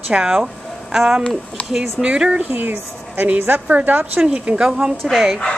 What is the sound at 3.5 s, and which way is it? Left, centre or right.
Speech, right.